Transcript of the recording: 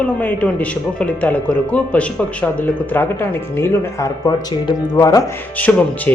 అనుకూలమైనటువంటి శుభ ఫలితాల కొరకు పశుపక్షాదులకు త్రాగటానికి నీళ్లను ఏర్పాటు చేయడం ద్వారా శుభం.